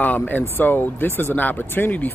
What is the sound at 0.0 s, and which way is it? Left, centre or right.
Speech, left.